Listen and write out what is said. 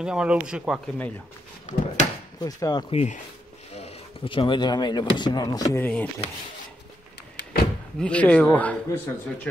Andiamo alla luce qua che è meglio. Questa qui facciamo vedere meglio perché sennò non si vede niente. Dicevo, Questa se c'è.